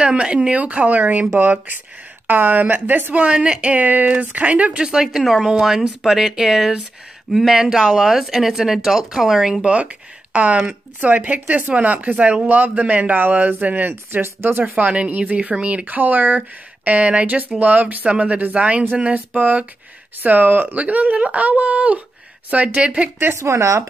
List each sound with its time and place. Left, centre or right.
0.0 s speech: right
3.3 s speech: right
3.6 s speech: right
4.8 s speech: centre
9.7 s speech: right
14.2 s speech: right
14.6 s speech: right
19.1 s speech: right
22.8 s speech: right